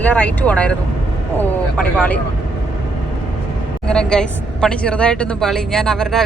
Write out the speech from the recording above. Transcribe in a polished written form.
Right പോണായിരുന്നു. ഓ, പണി പാളി. അങ്ങനെ ഗൈസ്, പണി ചെറുതായിട്ടൊന്നും പാളി. ഞാൻ അവരുടെ